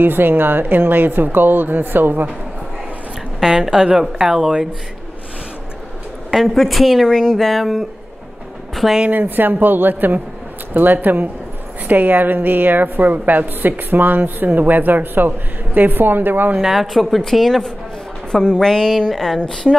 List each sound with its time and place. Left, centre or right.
0.0 s speech: right
3.3 s speech: centre
6.3 s a woman's voice: centre
7.1 s a woman's voice: centre
9.1 s a woman's voice: right
16.5 s a woman's voice: centre